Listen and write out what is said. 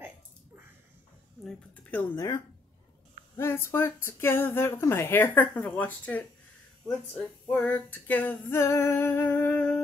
Okay. Let me put the peel in there. Let's work together. Look at my hair. I haven't washed it. Let's work together.